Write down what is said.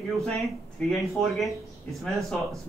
Cubes हैं 3 and 4 के, इसमें से।